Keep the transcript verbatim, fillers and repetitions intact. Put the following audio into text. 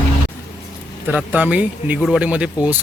तर आत्ता आम्ही निगुडवाडीमध्ये पोहोचलो.